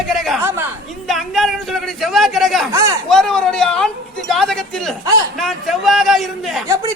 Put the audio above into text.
கிரகம். ஆமா. இந்த அங்காரகன் சொல்லக்கூடிய செவ்வாய் கிரகம் ஒருவருடைய ஆண் ஜாதகத்தில் நான் செவ்வாக இருந்தேன். எப்படி?